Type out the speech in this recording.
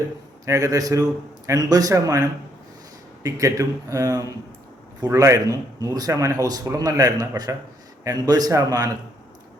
ഏകദേശം ഒരു 80% ടിക്കറ്റും ഫുള്ളായിരുന്നു. 100% ഹൗസ് ഫുള്ളൊന്നല്ലായിരുന്നു, പക്ഷേ 80%